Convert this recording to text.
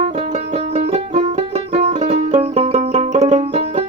(no speech)